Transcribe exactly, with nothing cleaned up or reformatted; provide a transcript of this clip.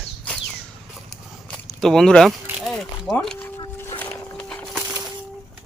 তো বন্ধুরা। বোন।